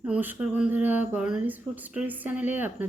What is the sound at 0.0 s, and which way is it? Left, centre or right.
A woman's voice, centre.